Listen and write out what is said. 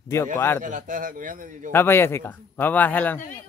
Dios guarde. No, pues Jessica, vamos a hacerla.